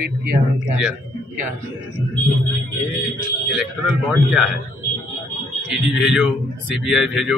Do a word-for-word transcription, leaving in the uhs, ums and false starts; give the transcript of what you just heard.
किया है क्या? जी। क्या? ये इलेक्टोरल बॉन्ड क्या है? ईडी भेजो, सीबीआई भेजो।